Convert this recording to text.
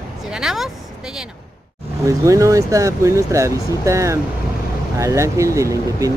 Si ganamos, esté lleno. Pues bueno, esta fue nuestra visita al Ángel de la Independencia.